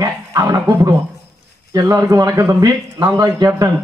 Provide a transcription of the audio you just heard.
அவனை கூப்பிடுவோம். எல்லாருக்கும் வணக்கம் தம்பி, நான் தான் கேப்டன்.